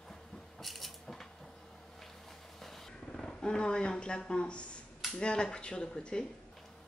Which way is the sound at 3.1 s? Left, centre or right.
Centre.